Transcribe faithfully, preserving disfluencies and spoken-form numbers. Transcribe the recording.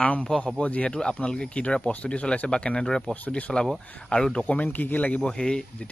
আৰম্ভ হ'ব, যিহেতু আপোনালোকে কিদৰে প্ৰস্তুতি চলাইছে বা কেনেদৰে প্ৰস্তুতি চলাব আৰু ডকুমেণ্ট কি কি লাগিব সেই।